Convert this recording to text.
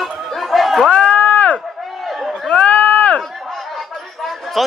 Suav! Suav!